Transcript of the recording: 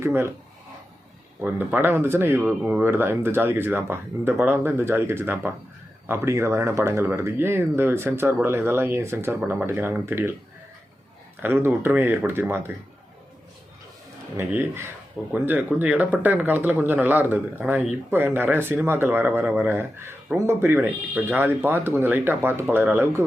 மேலே. இந்த படம் வந்துச்சுன்னா இது வேறு தான், இந்த ஜாதி கட்சி தான்ப்பா, இந்த படம் வந்தால் இந்த ஜாதி கட்சி தான்ப்பா அப்படிங்கிற மாதிரியான படங்கள் வருது. ஏன் இந்த சென்சார் போர்டெல்லாம் இதெல்லாம் ஏன் சென்சார் பண்ண மாட்டேங்கிறாங்கன்னு தெரியல. அது வந்து ஒற்றுமையை ஏற்படுத்திடுமா? அது இன்றைக்கி கொஞ்சம் கொஞ்சம் இடப்பட்ட காலத்தில் கொஞ்சம் நல்லா இருந்தது. ஆனால் இப்போ நிறைய சினிமாக்கள் வர வர வர ரொம்ப பிரிவினை. இப்போ ஜாதி பார்த்து கொஞ்சம் லைட்டாக பார்த்து பழகிற அளவுக்கு.